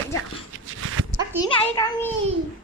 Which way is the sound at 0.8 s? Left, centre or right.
Right.